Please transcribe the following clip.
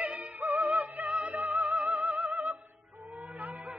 Together.